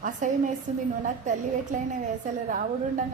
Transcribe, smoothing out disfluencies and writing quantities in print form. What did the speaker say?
అసహ్యం వేస్తుంది. నువ్వు నాకు తల్లి ఎట్లయినా అసలు రాముడు.